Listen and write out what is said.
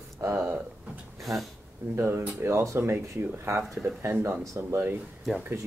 Kind of, it also makes you have to depend on somebody. Yeah. Because